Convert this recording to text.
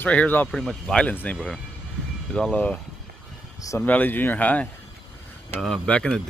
This right here is all pretty much Violence neighborhood. It's all Sun Valley Junior High. Back in the